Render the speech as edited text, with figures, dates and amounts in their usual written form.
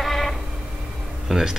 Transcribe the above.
¿Dónde está?